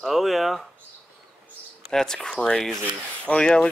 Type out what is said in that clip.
Oh yeah. That's crazy. Oh yeah, look.